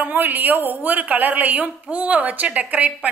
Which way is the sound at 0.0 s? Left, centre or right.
Right.